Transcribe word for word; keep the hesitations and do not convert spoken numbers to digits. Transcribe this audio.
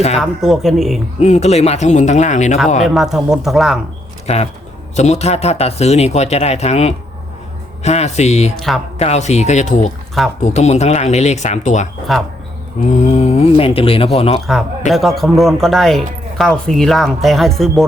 ครับ สามตัวแค่นี้เอง อืมก็เลยมาทั้งบนทั้งล่างเลยนะพ่อ ครับได้มาทางบนทางล่าง ครับ สมมุติถ้าถ้าตัดซื้อนี่ก็จะได้ทั้งห้าสี่ ครับ เก้าสี่ก็จะถูก ครับ ถูกทั้งบนทั้งล่างในเลขสามตัว ครับ อืมแม่นจังเลยนะพ่อเนาะ ครับ แล้วก็คำนวณก็ได้เก้าสี่ล่าง แต่ให้ซื้อบน